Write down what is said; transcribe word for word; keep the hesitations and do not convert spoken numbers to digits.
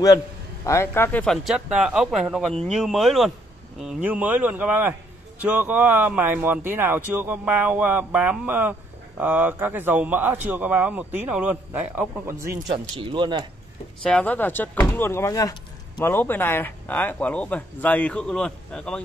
Nguyên. Đấy, các cái phần chất ốc này nó còn như mới luôn, như mới luôn các bác này, chưa có mài mòn tí nào, chưa có bao bám uh, các cái dầu mỡ, chưa có bao một tí nào luôn. Đấy, ốc nó còn zin chuẩn chỉ luôn này, xe rất là chất cứng luôn các bác nhá. Mà lốp bên này, đấy, quả lốp này dày khự luôn. Đấy, các bác.